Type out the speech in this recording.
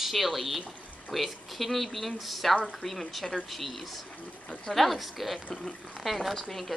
Chili with kidney beans, sour cream, and cheddar cheese. Oh, that looks good. I didn't notice we didn't get.